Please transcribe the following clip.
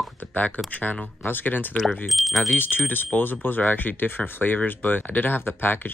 With the backup channel. Let's get into the review. Now these two disposables are actually different flavors, but I didn't have the package.